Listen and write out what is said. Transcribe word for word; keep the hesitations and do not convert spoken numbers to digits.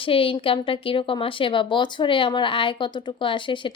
ইনকামটা কীরকম আসে বা বছরে আমার আয় কতটুকু আসে সেটা।